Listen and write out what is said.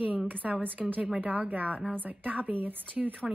Because I was gonna take my dog out and I was like, Dobby, it's 2:20.